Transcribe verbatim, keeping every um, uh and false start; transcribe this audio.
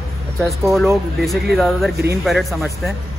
अच्छा, इसको लोग बेसिकली ज़्यादातर ग्रीन पैरेट समझते हैं।